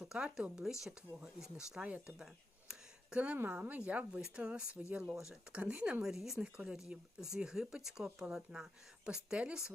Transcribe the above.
Шукати обличчя Твого, і знайшла я тебе. Килимами я вистелила своє ложе, тканинами різних кольорів, з єгипетського полотна, постелю.